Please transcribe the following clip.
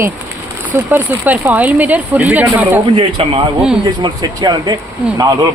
Super super, foil mirror full. ఎందుకంటే మనం open చేయొచ్చమ్మా. Open చేసి మనం సెట్ చేయాలంటే 4 రోజులు.